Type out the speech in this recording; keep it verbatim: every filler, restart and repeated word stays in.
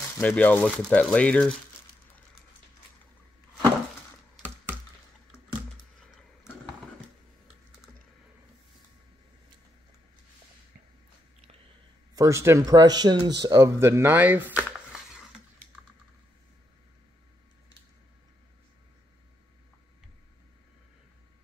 Maybe I'll look at that later. First impressions of the knife.